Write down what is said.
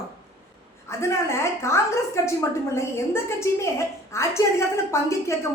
அதனால காங்கிரஸ் கட்சி மட்டுமில்லை, எந்த கட்சியுமே ஆட்சி அதிகாரத்தில் பங்கு கேட்க.